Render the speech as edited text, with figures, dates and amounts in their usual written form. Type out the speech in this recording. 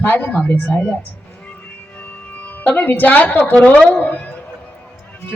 પથારીમાં બેસાડ્યા છે. તમે વિચાર તો કરો.